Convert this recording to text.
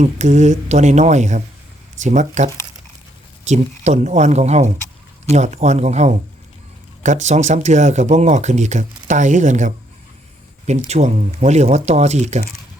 กือตัวน้อยๆครับ สิมากัด กินต้นอ่อนของเฮา ยอดอ่อนของเฮา กัด2-3เทื่อก็บ่งอกขึ้นอีกก็ตายคือกันครับ เป็นช่วงหัวเลี้ยวหัวต่อที่ก็